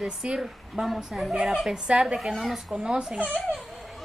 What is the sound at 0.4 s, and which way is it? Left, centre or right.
Speech, centre.